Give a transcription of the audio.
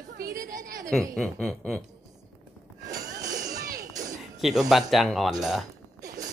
คิดว่าบัตจังอ่อนเหรอ?